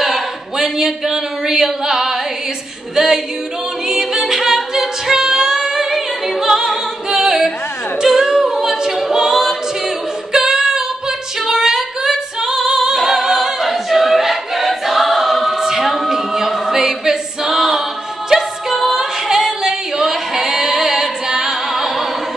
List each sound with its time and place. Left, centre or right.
0.0 s speech: centre
3.8 s a capella: centre
5.9 s singing: centre
8.0 s a capella: centre
18.3 s music: centre
19.3 s singing: centre